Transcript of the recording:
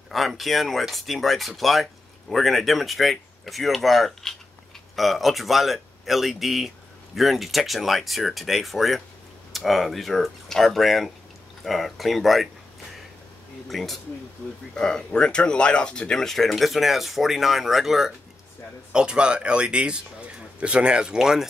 I'm Ken with Steam Bright Supply. We're going to demonstrate a few of our ultraviolet LED urine detection lights here today for you. These are our brand, Clean Bright. We're going to turn the light off to demonstrate them. This one has 49 regular ultraviolet LEDs. This one has one